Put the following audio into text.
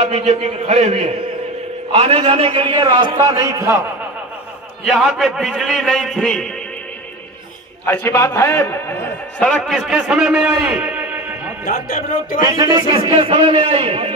BJP के खड़े हुए हैं। आने जाने के लिए रास्ता नहीं था, यहाँ पे बिजली नहीं थी। अच्छी बात है, सड़क किसके समय में आई, बिजली किसके समय में आई?